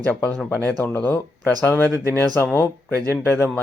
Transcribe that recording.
చెప్పాల్సిన పని అయితే ఉండదు. ప్రసాదం అయితే తినేసాము. ప్రజెంట్ అయితే.